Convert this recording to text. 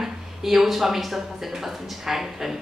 E eu ultimamente tô fazendo bastante carne pra mim.